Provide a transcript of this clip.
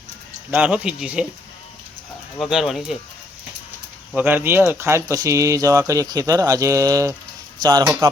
દાળ હો થઈ ગઈ છે, વઘારવાની છે. વઘારી દઈએ, ખાઈને પછી જવા કરીએ ખેતર. આજે ચાર હોકા.